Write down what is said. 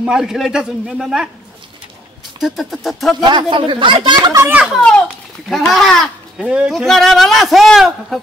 মার খেলাইতাছ না না। তোমরা ভালো আছো?